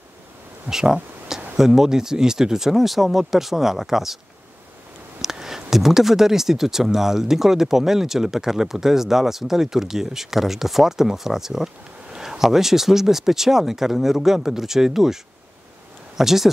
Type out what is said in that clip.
Așa? În mod instituțional sau în mod personal, acasă. Din punct de vedere instituțional, dincolo de pomelnicele pe care le puteți da la Sfânta Liturghie și care ajută foarte mult, fraților, avem și slujbe speciale în care ne rugăm pentru cei duși. Aceste